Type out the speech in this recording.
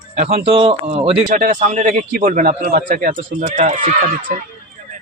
এখন তো অধিক বিষয়টাকে সামনে রেখে কি বলবেন, আপনার বাচ্চাকে এত সুন্দর একটা শিক্ষা দিচ্ছেন?